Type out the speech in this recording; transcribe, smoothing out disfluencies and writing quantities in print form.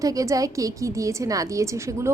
থেকে যায়, কে কী দিয়েছে না দিয়েছে সেগুলো।